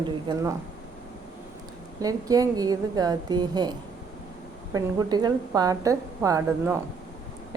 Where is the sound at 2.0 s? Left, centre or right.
Centre.